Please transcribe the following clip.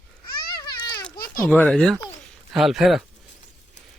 ઉભા રહેજે, હાલ ફેરા.